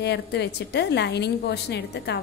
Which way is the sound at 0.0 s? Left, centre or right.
Left.